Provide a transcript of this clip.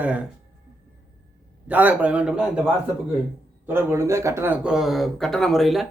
ஜாதக பலன் வேண்டும்னா இந்த வாட்ஸ்அப்புக்கு தொடர்பு கொள்ளுங்க. கட்டண முறையில்.